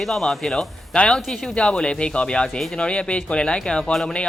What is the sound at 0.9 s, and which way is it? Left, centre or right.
Speech, centre.